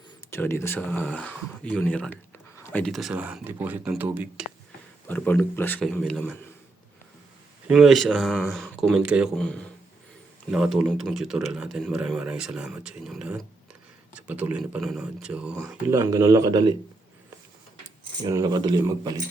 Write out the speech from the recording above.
Tsaka dito sa urinal. Ay, dito sa deposit ng tubig. Para pag nag-flush kayo, may laman. Yun guys, comment kayo kung nakatulong tong tutorial natin. Maraming maraming salamat sa inyong lahat sa patuloy na panonood. So, yun lang. Ganun lang kadali. Ganun lang kadali magpalit.